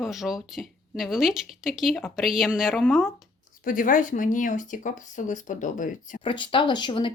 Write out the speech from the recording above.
Жовті. Невеличкі такі, а приємний аромат. Сподіваюсь, мені ось ці капсули сподобаються. Прочитала, що вони